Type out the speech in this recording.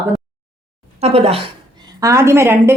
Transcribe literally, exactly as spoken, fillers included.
അപ്പോൾ ദാ ആദ്യമേ രണ്ട്.